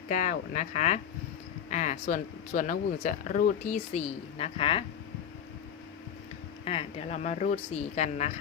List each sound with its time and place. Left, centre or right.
0.1 s speech: left
6.7 s speech: left